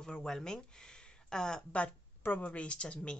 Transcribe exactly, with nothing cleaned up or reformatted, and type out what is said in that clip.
Overwhelming, uh, but probably it's just me.